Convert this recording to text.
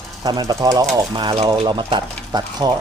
ถ้ามันปะเทาะเราออกมาเรามาตัดข้อ